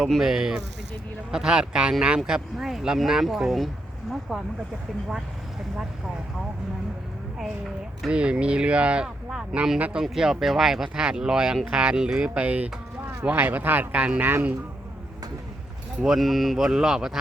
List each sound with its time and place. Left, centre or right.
0.0 s speech: centre
8.1 s speech: centre
10.0 s speech: centre; by 14.3 s right
16.0 s speech: centre